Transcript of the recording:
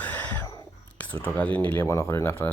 ছোটো গাড়ি নিলে মনে করেন আপনারা।